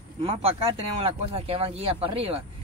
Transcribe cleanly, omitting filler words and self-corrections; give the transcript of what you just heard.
Más para acá tenemos las cosas que van guías para arriba.